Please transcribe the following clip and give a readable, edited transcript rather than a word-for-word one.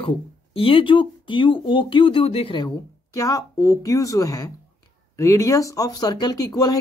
देखो ये जो OQ जो देख रहे हो, क्या OQ जो है radius of circle के इक्वल है?